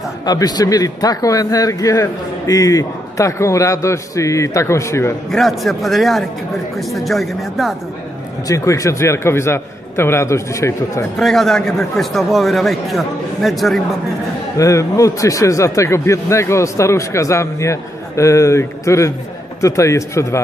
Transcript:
Abyście mieli taką energię i taką radość i taką siłę. Grazie a Padre Jarek per questa gioia che mi ha dato. Dziękuję księdzu Jarkowi za tę radość dzisiaj tutaj. E pregate anche per questo povero vecchio mezzo rimbambito. Módlcie się za tego biednego staruszka za mnie, który tutaj jest przed wami.